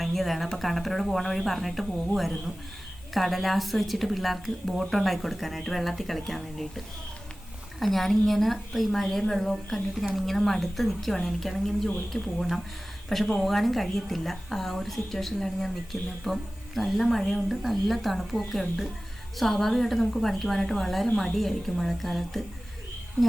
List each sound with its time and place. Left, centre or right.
0.0 s a woman's voice: centre
3.2 s a woman's voice: centre